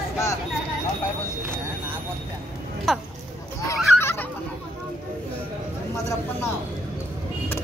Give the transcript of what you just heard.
Mother.